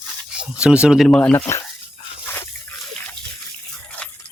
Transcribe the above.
Sunod-sunod din mga anak.